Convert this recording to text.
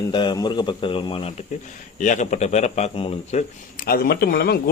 இந்த முருக பக்தர்கள் மாநாட்டுக்கு ஏகப்பட்ட பேரை பார்க்க முடிஞ்சுச்சு. அது மட்டும் இல்லாமல்.